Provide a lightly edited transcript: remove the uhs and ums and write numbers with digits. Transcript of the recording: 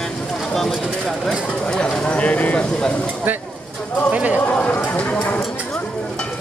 Abang baju merah tu eh. Pendek.